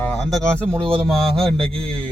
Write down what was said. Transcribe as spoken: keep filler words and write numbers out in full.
அந்த காசு முழுவதுமாக இன்றைக்கு.